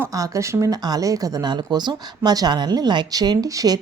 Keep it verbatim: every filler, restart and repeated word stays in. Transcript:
ఆకర్షణీయమైన ఆలయ కథనాల కోసం మా ఛానల్ని లైక్ చేయండి, షేర్.